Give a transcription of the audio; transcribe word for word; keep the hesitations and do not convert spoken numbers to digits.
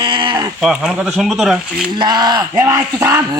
ও, আমার কথা শুনবো তোরা? না। এ ভাই, তুই থাম।